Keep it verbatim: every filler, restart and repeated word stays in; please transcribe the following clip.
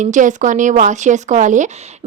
చేసుకొని వాష్ చేసుకోవాలి.